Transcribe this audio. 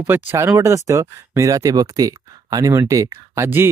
खूपच छान वाटत असतं. मीरा ते बघते आणि म्हणते, आजी.